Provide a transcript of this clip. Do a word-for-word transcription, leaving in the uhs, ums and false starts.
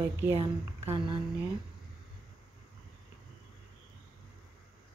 Bagian kanannya.